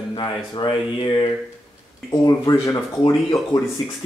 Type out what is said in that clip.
Nice right here. The old version of Kodi or Kodi 16.